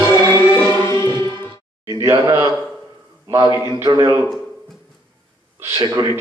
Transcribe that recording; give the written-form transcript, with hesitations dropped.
ꯏꯟꯗꯤꯌꯥꯅ ꯃꯥꯒꯤ internal security.